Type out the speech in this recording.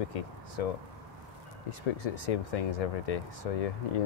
Spooky, so he spooks at the same things every day, so you